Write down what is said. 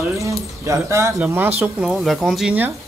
Ini di atas. Lah masuk no, lah kuncinya.